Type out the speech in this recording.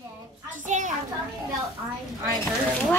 I'm talking about I heard.